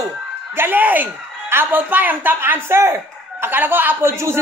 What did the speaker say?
Galing! Apple pie ang top answer. Akala ko apple juice.